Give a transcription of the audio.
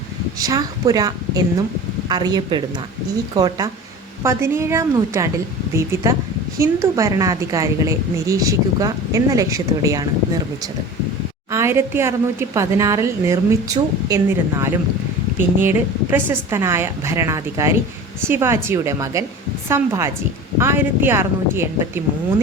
ഷാഹ്പുര എന്നും അറിയപ്പെടുന്ന ഈ കോട്ട 17-ാം നൂറ്റാണ്ടിൽ വിവിധ ഹിന്ദു ഭരണാധികാരികളെ നിരീക്ഷിക്കുക എന്ന ലക്ഷ്യത്തോടെയാണ് നിർമ്മിച്ചത്. 1616-ൽ നിർമ്മിച്ചു. എന്നിരുന്നാലും പിന്നീട് പ്രശസ്തനായ ഭരണാധികാരി ശിവാജിയുടെ മകൻ സംഭാജി 1683.